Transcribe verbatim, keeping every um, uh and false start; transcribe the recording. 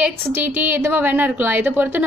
X, dt எதுவாக வேணா இருக்கலாம். இதை பொறுத்து.